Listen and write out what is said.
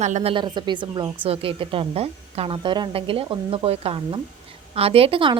നല്ല നല്ല റെസിപ്പീസും ബ്ലോഗ്സും ഒക്കെ ഇട്ടിട്ടുണ്ട്. കാണാത്തവരുണ്ടെങ്കിൽ ഒന്ന് പോയി കാണണം. ആദ്യമായിട്ട് കാണുന്ന.